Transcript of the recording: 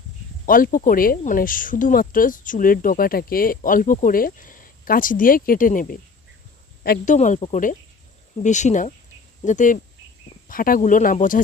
অল্প করে, মানে শুধুমাত্র চুলের ডগাটাকে অল্প করে কাঁচি দিয়ে কেটে নেবে, একদম অল্প করে, বেশি না, যাতে ফাটাগুলো না বোঝা।